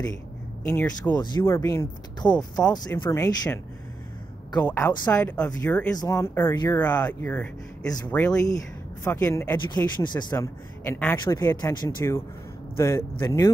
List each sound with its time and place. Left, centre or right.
0.7 s speech: centre
4.6 s speech: centre